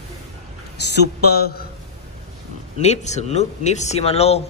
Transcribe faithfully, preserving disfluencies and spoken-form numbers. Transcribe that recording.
Super nip, sử nút nip Shimano.